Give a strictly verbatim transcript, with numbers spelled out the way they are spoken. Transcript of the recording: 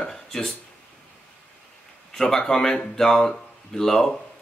Just drop a comment down below.